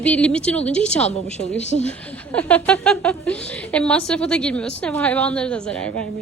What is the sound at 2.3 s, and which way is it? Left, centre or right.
Speech, centre.